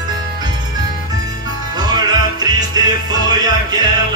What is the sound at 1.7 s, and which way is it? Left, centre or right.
Music, centre.